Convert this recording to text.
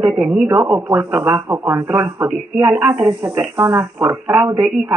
Detenido o puesto bajo control judicial a 13 personas por fraude y